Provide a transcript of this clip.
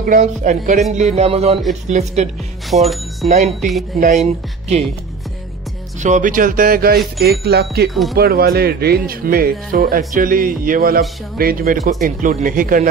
Kilograms and currently in Amazon it's listed for 99K. So अभी चलते हैं guys 1 lakh के ऊपर वाले रेंज में। सो एक्चुअली ये वाला रेंज मेरे को इंक्लूड नहीं करना।